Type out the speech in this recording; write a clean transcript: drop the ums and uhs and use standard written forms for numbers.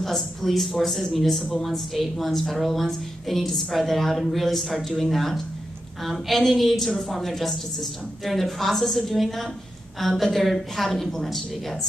Plus police forces, municipal ones, state ones, federal ones. They need to spread that out and really start doing that. And they need to reform their justice system. They're in the process of doing that, but they haven't implemented it yet.